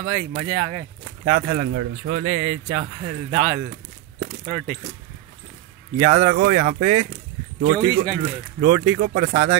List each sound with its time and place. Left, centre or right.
0.0 s speech: right
4.2 s coin: right
5.9 s speech: right